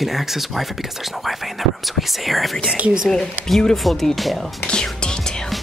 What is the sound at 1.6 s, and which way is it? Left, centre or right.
Speech, centre.